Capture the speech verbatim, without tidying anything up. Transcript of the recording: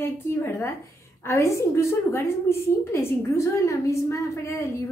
Aquí, ¿verdad? A veces incluso lugares muy simples, incluso en la misma feria del libro.